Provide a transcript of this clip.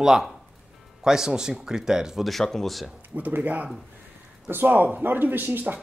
Vamos lá. Quais são os 5 critérios? Vou deixar com você. Muito obrigado. Pessoal, na hora de investir em